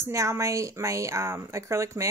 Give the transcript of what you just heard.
Now my acrylic mix.